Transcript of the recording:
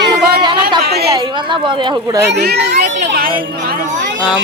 போதையானா தப்பு இல்லை, இவன் தான் போதையாக கூடாது.